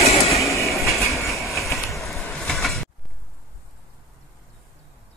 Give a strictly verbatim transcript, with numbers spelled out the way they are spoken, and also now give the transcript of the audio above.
(no speech)